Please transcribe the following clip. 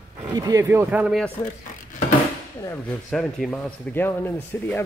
EPA fuel economy estimates, an average of 17 miles to the gallon in the city.